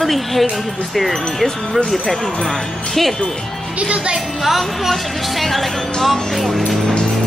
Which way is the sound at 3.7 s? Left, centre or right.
Right.